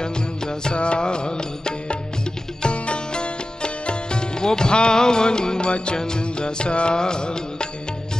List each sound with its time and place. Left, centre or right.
0.0 s music: left
2.6 s music: left